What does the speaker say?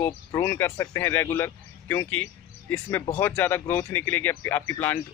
Prune कर सकते हैं रेगुलर, क्योंकि इसमें बहुत ज़्यादा ग्रोथ निकलेगी आपकी प्लांट।